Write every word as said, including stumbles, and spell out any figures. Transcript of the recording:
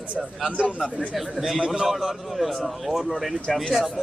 అందరూ ఉన్నారు. ఉన్న వాళ్ళ వరకు ఓవర్లోడ్ అయినా చేస్తారు.